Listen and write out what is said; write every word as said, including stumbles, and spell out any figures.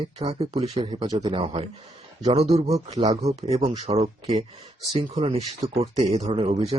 Traffic পুলিশের হেফাজতে নেওয়া হয়। জনদুর্ভোগ লাঘব এবং সড়কে শৃঙ্খলা নিশ্চিত করতে এ ধরনের অভিযান।